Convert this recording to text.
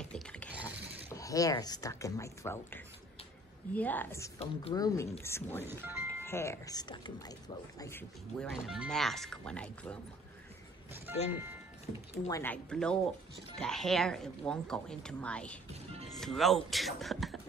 I think I got hair stuck in my throat. Yes, from grooming this morning. Hair stuck in my throat. I should be wearing a mask when I groom. Then when I blow the hair, it won't go into my throat.